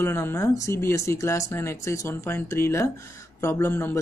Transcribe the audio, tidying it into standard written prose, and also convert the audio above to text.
நம்ம CBSE class 9 exercise 1.3ல problem number